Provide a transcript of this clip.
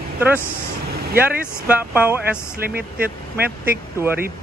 Terus Yaris Bakpao S Limited Matic.